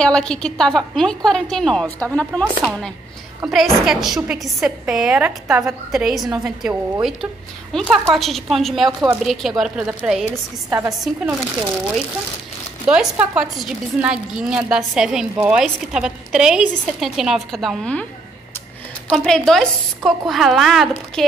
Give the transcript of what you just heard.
Ela aqui que tava R$ 1,49, tava na promoção, né? Comprei esse ketchup aqui Cepera, que tava R$ 3,98. Um pacote de pão de mel que eu abri aqui agora pra dar pra eles, que estava R$ 5,98. Dois pacotes de bisnaguinha da Seven Boys, que tava R$ 3,79 cada um. Comprei dois coco ralado, porque